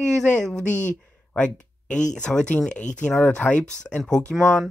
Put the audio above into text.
Using the, like, 8, 17, 18 other types in Pokemon.